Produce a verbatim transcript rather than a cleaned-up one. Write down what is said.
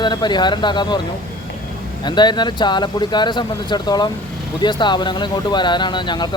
തന്നെ പരിഹാരം ഉണ്ടാക്കാമെന്ന് പറഞ്ഞു. എന്തായിരുന്നാലും ചാലക്കുടിക്കാരെ സംബന്ധിച്ചിടത്തോളം പുതിയ സ്ഥാപനങ്ങൾ ഇങ്ങോട്ട് വരാനാണ് ഞങ്ങൾക്ക്.